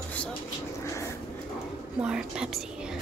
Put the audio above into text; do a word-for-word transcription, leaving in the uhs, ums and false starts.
So, more Pepsi.